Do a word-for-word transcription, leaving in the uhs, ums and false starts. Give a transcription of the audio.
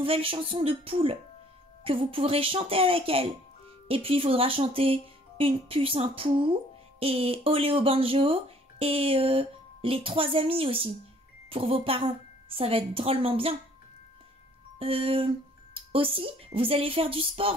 Nouvelle chanson de poule que vous pourrez chanter avec elle. Et puis il faudra chanter Une puce, un pou, et Olé au banjo, et euh, les trois amis aussi, pour vos parents. Ça va être drôlement bien. Euh, aussi, vous allez faire du sport.